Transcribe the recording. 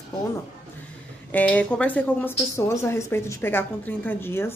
ou não. Conversei com algumas pessoas a respeito de pegar com 30 dias.